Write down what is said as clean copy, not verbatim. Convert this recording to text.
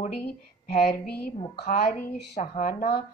Bhairavi, Mukhari, Shahana,